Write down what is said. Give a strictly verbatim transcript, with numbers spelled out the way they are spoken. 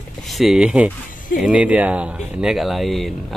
Si, ini dia, ini agak lain.